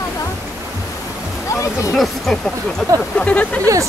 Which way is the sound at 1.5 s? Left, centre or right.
Left.